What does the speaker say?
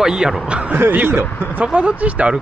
いいやろ。いいの？逆立ちして歩。